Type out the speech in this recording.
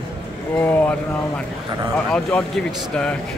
Oh, I don't know, man. I'd give it Stoke.